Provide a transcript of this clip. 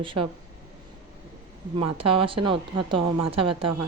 সব মাথাও আসে না, অত মাথা ব্যথা হয়।